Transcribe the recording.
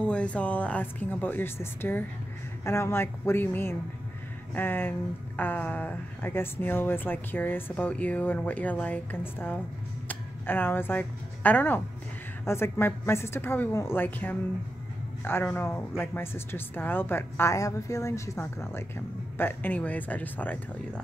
Was all asking about your sister, and I'm like, what do you mean? And I guess Neil was like curious about you and what you're like and stuff. And I was like, I don't know. I was like, my sister probably won't like him. I don't know, like my sister's style, but I have a feeling she's not gonna like him. But anyways, I just thought I'd tell you that.